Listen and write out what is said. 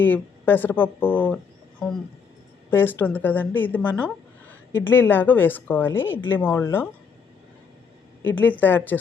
పెసరపప్పు పేస్ట్ ఉంది కదండి, ఇది మనం ఇడ్లీలాగా వేసుకోవాలి. ఇడ్లీ మౌల్డ్లో ఇడ్లీ తయారు.